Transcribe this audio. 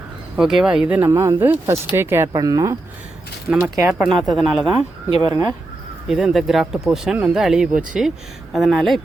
ஓகேவா? இது நம்ம வந்து ஃபஸ்ட்டே கேர் பண்ணணும். நம்ம கேர் பண்ணாததுனால தான் இங்கே பாருங்கள், இது இந்த கிராஃப்ட் போர்ஷன் வந்து அழுகி போச்சு. அதனால்.